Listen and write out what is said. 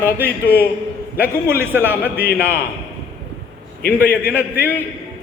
ரதீது லகுமுல் இஸ்லாம தீனா. இன்றைய தினத்தில்